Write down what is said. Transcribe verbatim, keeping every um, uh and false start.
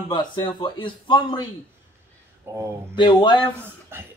Number seven for his family. The Oh man. wife.